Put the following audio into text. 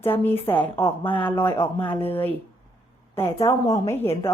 จะมีแสงออกมาลอยออกมาเลย แต่เจ้ามองไม่เห็นหรอก